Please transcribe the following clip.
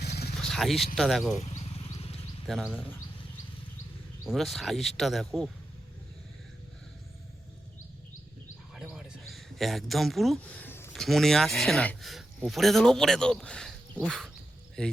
সাইজটা দেখো, না বন্ধুরা, সাইজটা দেখো, একদম পুরো ফোনে আসছে না। উপরে দোল, উপরে দোল। উফ। এই।